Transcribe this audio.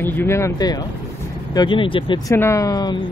유명한데요. 여기는 이제 베트남.